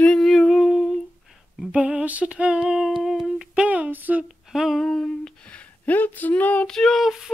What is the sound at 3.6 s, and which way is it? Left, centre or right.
Speech, right.